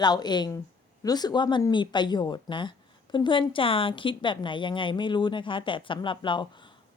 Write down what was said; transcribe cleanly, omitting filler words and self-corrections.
เราเองรู้สึกว่ามันมีประโยชน์นะ เพื่อนๆจะคิดแบบไหนยังไงไม่รู้นะคะ แต่สำหรับเรา